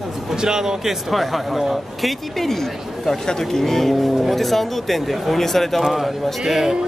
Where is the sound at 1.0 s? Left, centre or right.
Centre.